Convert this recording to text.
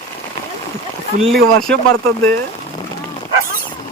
ఫుల్గా వర్షం పడుతుంది.